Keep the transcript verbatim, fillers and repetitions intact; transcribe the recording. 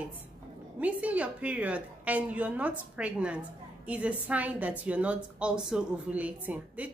Missing your period and you're not pregnant is a sign that you're not also ovulating. The